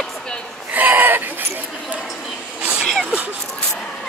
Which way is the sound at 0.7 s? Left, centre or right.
Right.